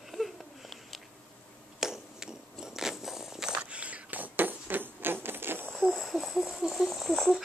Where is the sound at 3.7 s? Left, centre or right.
Right.